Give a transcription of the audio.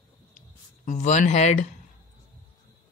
One head.